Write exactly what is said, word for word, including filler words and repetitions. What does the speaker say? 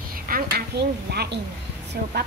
Ang aking laing. So,